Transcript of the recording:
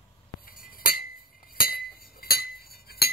(no speech)